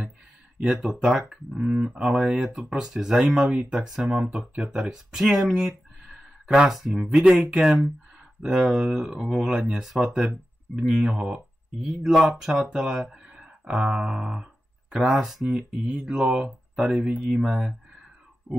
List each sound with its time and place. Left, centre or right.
0.7 s speech: centre
1.6 s speech: right
4.1 s speech: right
4.6 s speech: centre
5.5 s a sound: centre
6.7 s speech: centre
12.1 s speech: centre
13.1 s a sound: centre
13.9 s speech: centre